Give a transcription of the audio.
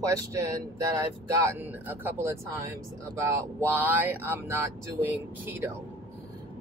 Question that I've gotten a couple of times about why I'm not doing keto.